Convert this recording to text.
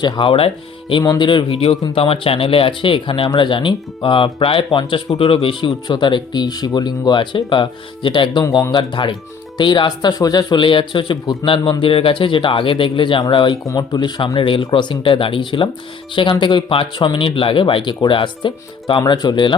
হাওড়ায়। এই মন্দিরের ভিডিও কিন্তু আমার চ্যানেলে আছে। এখানে আমরা জানি প্রায় 50 ফুটেরও বেশি উচ্চতার একটি শিবলিঙ্গ আছে, বা যেটা একদম গঙ্গার ধারে। তো এই রাস্তা সোজা চলে যাচ্ছে হচ্ছে ভূতনাথ মন্দিরের কাছে, যেটা আগে দেখলে যে আমরা ওই কুমোরটুলির সামনে রেল ক্রসিংটায় দাঁড়িয়েছিলাম, সেখান থেকে ওই 5-6 মিনিট লাগে বাইকে করে আসতে। তো আমরা চলে এলাম।